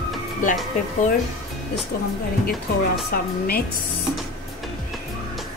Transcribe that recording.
Black pepper. इसको हम करेंगे थोड़ा सा मिक्स।